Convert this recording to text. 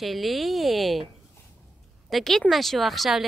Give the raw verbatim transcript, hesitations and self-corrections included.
שלי. תגיד משהו עכשיו.